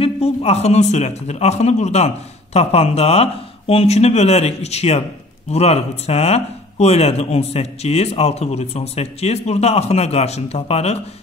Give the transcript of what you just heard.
Bu axının sürətidir. Axını buradan tapanda 12-ni bölərik 2-yə, vurarıq 3-ə. Bu elədir 18, 6 vur 3 18. Burada axına qarşını taparıq.